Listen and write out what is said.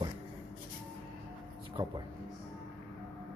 It's copper.